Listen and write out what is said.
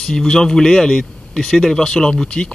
Si vous en voulez, essayez d'aller voir sur leur boutique.